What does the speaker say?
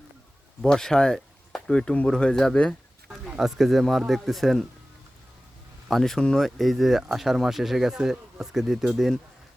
বর্ষায় টুইটুম্বুর হয়ে যাবে। আজকে যে মাঠ দেখতেছেন পানি শূন্য, এই যে আষাঢ় মাস এসে গেছে, আজকে দ্বিতীয় দিন।